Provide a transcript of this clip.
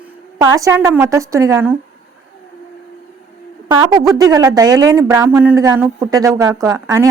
పాషాండ మతస్థునిగాను పాపబుద్ధి గల దయలేని బ్రాహ్మణునిగాను పుట్టెదవుగాక అని.